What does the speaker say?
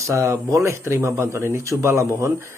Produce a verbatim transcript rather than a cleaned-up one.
Boleh terima bantuan ini, cubalah mohon.